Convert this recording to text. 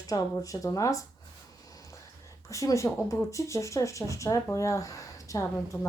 Jeszcze obróć się do nas. Prosimy się obrócić jeszcze, jeszcze, jeszcze, bo ja chciałabym tu na